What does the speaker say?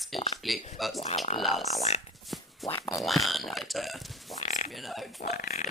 Ich flieg fast blass. Mann, Alter. Ist mir einfach.